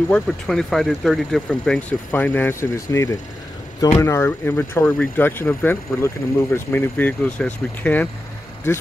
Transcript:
We work with 25 to 30 different banks if financing is needed. During our inventory reduction event, we're looking to move as many vehicles as we can. This